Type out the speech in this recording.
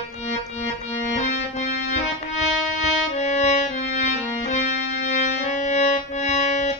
(no speech)